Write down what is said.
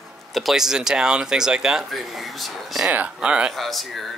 The places in town and things like that? The venues, yes. Yeah, all right. House here.